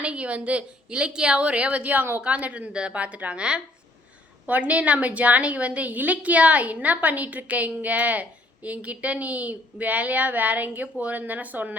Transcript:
ஜானகி வந்து இலக்கியாவும் ரேவதியும் அங்கே உட்காந்துட்டு இருந்ததை பார்த்துட்டாங்க. உடனே நம்ம ஜானகி வந்து, இலக்கியா என்ன பண்ணிட்டு இருக்க இங்கே? என்கிட்ட நீ வேலையாக வேற எங்கேயோ போகிறேன்னு தானே சொன்ன.